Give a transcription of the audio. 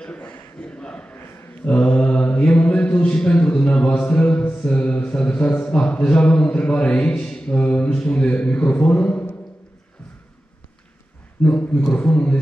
E momentul și pentru dumneavoastră să adresați. Ah, deja avem o întrebare aici. Nu știu unde e microfonul. Nu, microfonul unde.